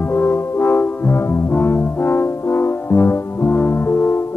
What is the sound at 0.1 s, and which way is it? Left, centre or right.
Brass instrument, left.